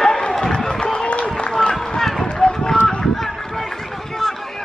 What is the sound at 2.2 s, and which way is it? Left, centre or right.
Run, left.